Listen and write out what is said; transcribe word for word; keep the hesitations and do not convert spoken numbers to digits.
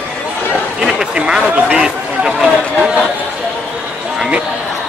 Tieni questo in mano così sono già pronto per l'uso. A me.